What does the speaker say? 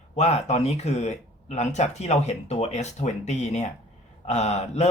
ว่าตอนนี้คือหลังจากที่เราเห็นตัว S20 เนี่ย เริ่ม